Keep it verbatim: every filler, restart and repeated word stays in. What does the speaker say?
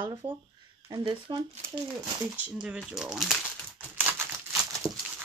Colorful. And this one, I'll show you each individual one.